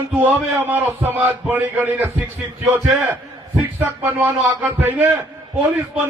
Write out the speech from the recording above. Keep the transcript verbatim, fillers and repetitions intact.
પરંતુ હવે અમારો સમાજ ભણી ગણીને શિક્ષિત થયો છે. શિક્ષક બનવાનો આગળ થઈને પોલીસ બનવાનો.